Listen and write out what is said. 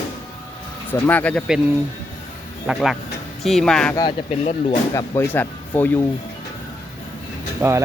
ส่วนมากก็จะเป็น หลักๆที่มาก็จะเป็นรถหลวงกับบริษัท 4U ก็